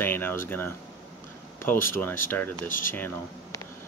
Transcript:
Saying I was gonna post when I started this channel.